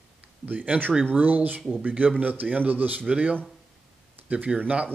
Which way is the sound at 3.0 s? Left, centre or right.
Right.